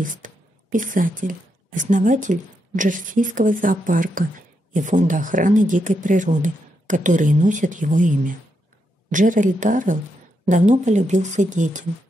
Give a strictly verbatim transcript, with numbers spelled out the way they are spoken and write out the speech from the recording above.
Писатель, основатель Джерсийского зоопарка и Фонда охраны дикой природы, которые носят его имя. Джеральд Даррелл давно полюбился детям.